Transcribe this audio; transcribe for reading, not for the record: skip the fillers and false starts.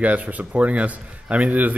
Guys for supporting us. I mean, it is